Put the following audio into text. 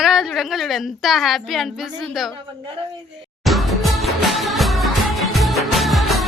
చూడంగా చూడు ఎంత హ్యాపీ అనిపిస్తుందో.